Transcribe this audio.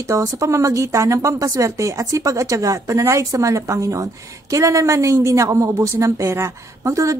Ito sa pamamagitan ng pampaswerte at sipag at tiyaga at pananalig sa mahal na Panginoon. Kailan naman na hindi na ako maubusan ng pera. Magtutudlo.